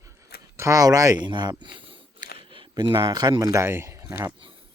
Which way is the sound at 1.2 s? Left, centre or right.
Right.